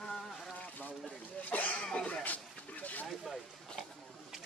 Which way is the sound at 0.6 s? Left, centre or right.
Left.